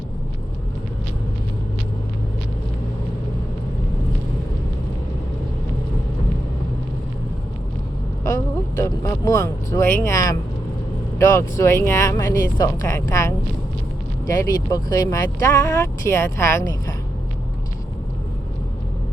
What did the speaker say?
โอ้ยต้นมะม่วงสวยงาม ดอกสวยงาม อันนี้สองข้างทาง ยายฤทธิ์บ่เคยมาจักเทียทางนี่ค่ะ